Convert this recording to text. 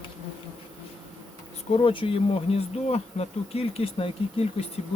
Скорочуємо гніздо на ту кількість, на якій кількості.